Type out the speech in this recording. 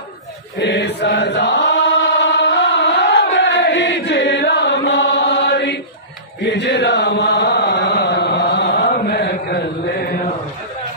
ए सजा मैं हिजरा मारी, हिजरा मां मैं कल्लियां।